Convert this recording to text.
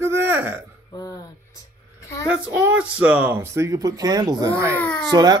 Look at that. What? That's awesome. So you can put candles in. Wow. So that